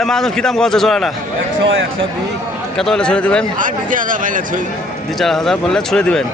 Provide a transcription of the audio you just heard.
মাহাজন কি দাম কত জোড়াটা? 100, 120। কত হলে ছড়ে দিবেন? আর 2-4 হাজার পাইলে ছড়ে। 2-4 হাজার বললে ছড়ে দিবেন।